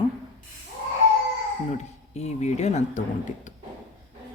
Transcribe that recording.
ನೋಡಿ, ಈ ವಿಡಿಯೋ ನಾನು ತೊಗೊಂಡಿದ್ದು.